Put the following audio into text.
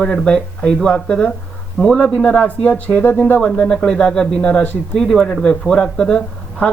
By 5 ಆಗ್ತದೆ. ಮೂಲ ಭಿನ್ನರಾಶಿಯ ಛೇದದಿಂದ ಒಂದನ್ನು ಕಳೆದಾಗ ಭಿನ್ನರಾಶಿ 3 ಡಿವೈಡೆಡ್ ಬೈ 4 ಆಗ್ತದೆ.